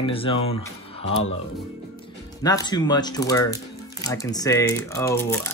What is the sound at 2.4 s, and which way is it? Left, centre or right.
Speech, centre.